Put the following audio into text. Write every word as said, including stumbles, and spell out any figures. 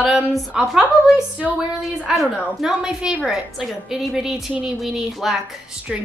Bottoms. I'll probably still wear these. I don't know. Not my favorite. It's like a itty bitty teeny weeny black string.